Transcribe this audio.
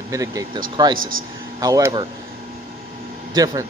Mitigate this crisis. However, different